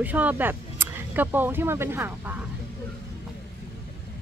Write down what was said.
ชอบแบบ กระโปรงที่มันเป็นหางปลา